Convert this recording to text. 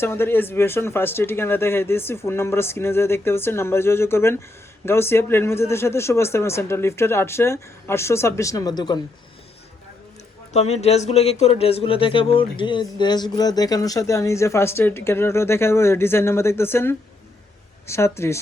আমাদের S fashion first ঠিকানা দেখাই দিচ্ছি, ফোন নাম্বার স্ক্রিনে যে দেখতে পাচ্ছেন, নাম্বার যোগাযোগ করবেন। গাউসিয়া প্লেন মসজিদের সাথে সুভাষ সেন্টার লিফটের 826 নম্বর দোকান। তো আমি ড্রেসগুলো এক এক করে ড্রেসগুলো দেখাবো। ড্রেসগুলো দেখানোর সাথে আমি যে ফার্স্ট এড ক্যাটালগটা দেখাবো, ডিজাইন নাম্বার দেখতেছেন 37।